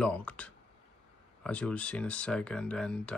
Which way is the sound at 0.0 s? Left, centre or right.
Centre.